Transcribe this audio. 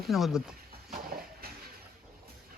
उदबत्ती.